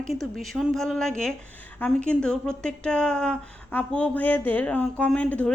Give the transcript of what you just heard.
কিন্তু ভীষণ ভালো লাগে। আমি কিন্তু প্রত্যেকটা আপু ভাইয়াদের কমেন্ট ধরে।